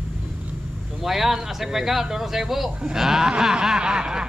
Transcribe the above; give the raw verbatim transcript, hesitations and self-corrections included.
Lumayan A C P K dua ratus ribu.